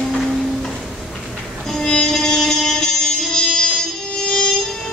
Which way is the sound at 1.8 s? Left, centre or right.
Centre.